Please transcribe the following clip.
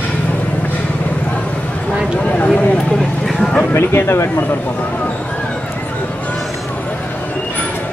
ಅವ್ರು ಬೆಳಿಗ್ಗೆಯಿಂದ ವೇಟ್ ಮಾಡ್ತಾರೆ ಪಾಪ.